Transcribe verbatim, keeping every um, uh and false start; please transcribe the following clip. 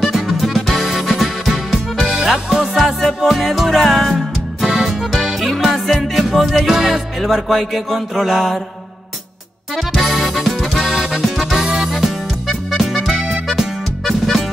La cosa se pone dura, y más en tiempos de lluvias, el barco hay que controlar.